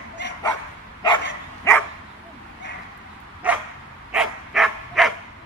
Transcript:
(no speech)